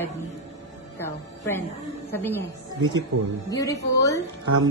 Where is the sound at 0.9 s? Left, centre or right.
Centre.